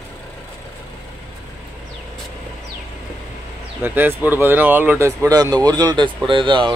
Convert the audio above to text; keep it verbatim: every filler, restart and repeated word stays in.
இந்த taste board பார்த்தீங்கன்னா Volvo taste board, அந்த original taste board தான்.